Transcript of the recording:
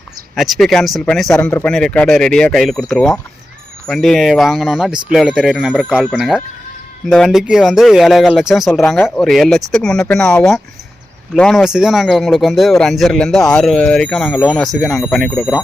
HP cancel பண்ணி surrender பண்ணி record ரெடியாக கையில் கொடுத்துருவோம். வண்டி வாங்கணுன்னா டிஸ்பிளேவில் தெரியிற நம்பருக்கு கால் பண்ணுங்கள். இந்த வண்டிக்கு வந்து 7.25 லட்சம் சொல்கிறாங்க. ஒரு 7 லட்சத்துக்கு முன்ன பின்ன ஆகும். லோன் வசதியும் நாங்கள் உங்களுக்கு வந்து ஒரு 5.5லேருந்து 6 வரைக்கும் நாங்கள் லோன் வசதியும் நாங்கள் பண்ணி கொடுக்குறோம்.